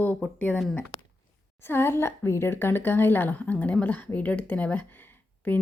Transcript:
പൊട്ടിയത് തന്നെ. സാറില്ല, വീഡിയോ എടുക്കാണ്ടിരിക്കാൻ കഴിയില്ലല്ലോ. അങ്ങനെ മതാ വീഡിയോ എടുത്തിനവ.